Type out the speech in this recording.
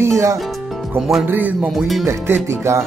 Con buen ritmo, muy linda estética.